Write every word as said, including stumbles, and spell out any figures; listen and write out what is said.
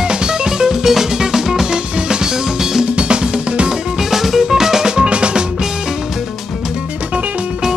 (no speech)